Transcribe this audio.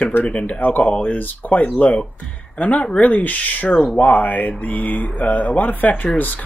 Converted into alcohol is quite low, and I'm not really sure why. A lot of factors.